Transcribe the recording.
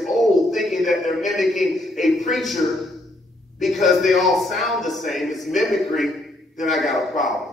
Old thinking that they're mimicking a preacher because they all sound the same, it's mimicry, then I got a problem.